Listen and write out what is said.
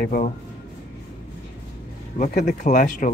Look at the cholesterol.